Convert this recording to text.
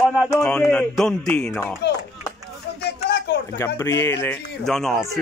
Con Dondino, Gabriele Donofrio.